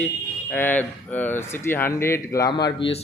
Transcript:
CT 100, Glamour BS।